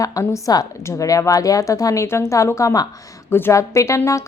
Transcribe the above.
અનુસાર ઝઘડિયા, વાલિયા તથા નેત્રંગ તાલુકામાં ગુજરાત પેટર્નના.